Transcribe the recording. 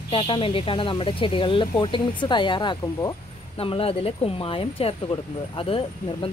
ആക്കാൻ വേണ്ടിയിട്ടാണ് നമ്മുടെ ചെടികളിൽ പോട്ടിംഗ് മിക്സ് തയ്യാറാക്കുമ്പോൾ നമ്മൾ അതിൽ കുമ്മായം ചേർത്ത് കൊടുക്കുന്നത്. അത് നിർബന്ധ.